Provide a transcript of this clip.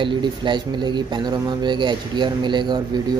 LED flash मिलेगी, panorama मिलेगा, HDR मिलेगा और वीडियो।